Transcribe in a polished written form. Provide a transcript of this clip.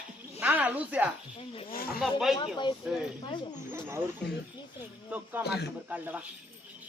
நானா லூசியா? அம்மா பைத்தியம். தொக்கா மாட்டேன் காலைல வா.